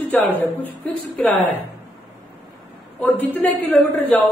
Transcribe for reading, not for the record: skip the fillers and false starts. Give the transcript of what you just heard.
Charge है, कुछ fix किराया है, और जितने किलोमीटर जाओ।